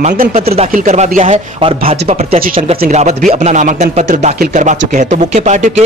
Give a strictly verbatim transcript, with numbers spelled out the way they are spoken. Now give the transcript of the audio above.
नामांकन पत्र दाखिल करवा दिया है और भाजपा प्रत्याशी शंकर सिंह रावत भी अपना नामांकन पत्र दाखिल करवा चुके हैं। तो मुख्य पार्टियों के।